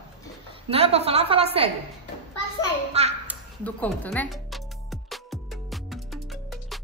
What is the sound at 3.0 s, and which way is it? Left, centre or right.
Speech, right.